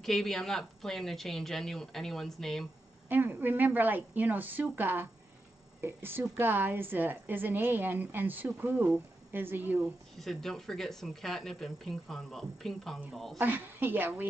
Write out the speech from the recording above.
KB, I'm not planning to change anyone's name. And remember, like, you know, Suka is an A, and Suku is a U. She said, don't forget some catnip and ping pong balls. Yeah, we